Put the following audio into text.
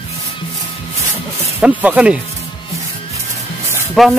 Kan fak a ni. Ban.